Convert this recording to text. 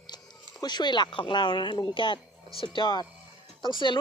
ผู้ช่วยหลักของเรานะลุงแก้สุดยอด ต้องเสื้อ